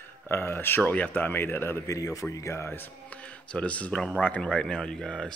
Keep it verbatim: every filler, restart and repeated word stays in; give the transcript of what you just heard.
Uh, shortly after I made that other video for you guys. So this is what I'm rocking right now, you guys.